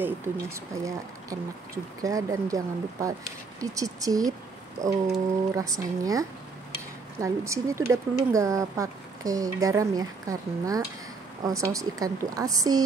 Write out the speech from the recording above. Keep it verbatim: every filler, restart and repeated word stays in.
Itunya supaya enak juga, dan jangan lupa dicicip oh, rasanya. Lalu di sini tuh udah perlu nggak pakai garam ya, karena oh, saus ikan tuh asin.